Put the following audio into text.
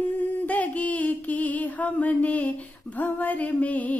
जिंदगी की हमने भंवर में।